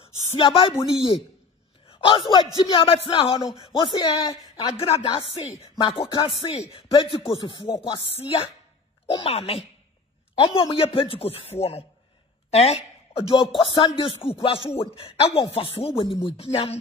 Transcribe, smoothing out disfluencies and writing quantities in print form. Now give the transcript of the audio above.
Sua Bible no yie. Ɔnso wagyi mi a bɛtena hɔ no, wɔ se Agradaa se, makɔka se, Pentecostfoɔ, kwasea, wo maame. Ɔmo a wɔyɛ Pentecostfoɔ no, deɛ ɔkɔ Sunday school kura so wɔ ɛwɔ mfasoɔ wɔ animuonyam.